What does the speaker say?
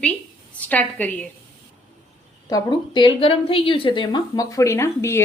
Start કરીએ. તો આપણું તેલ ગરમ થઈ ગયું છે, તો એમાં મગફળીના બી.